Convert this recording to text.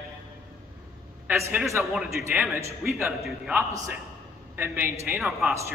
As hitters that want to do damage, we've got to do the opposite and maintain our posture.